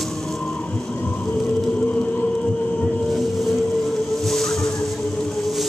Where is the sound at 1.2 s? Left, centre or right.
Left.